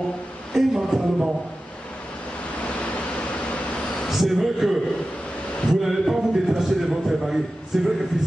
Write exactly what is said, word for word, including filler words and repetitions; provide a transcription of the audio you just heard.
Et mentalement. C'est vrai que vous n'allez pas vous détacher de votre mari. C'est vrai que physiquement,